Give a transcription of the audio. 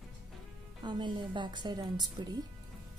ಆಮೇಲೆ back side ಅಂಟಿಸ್ಬಿಡಿ.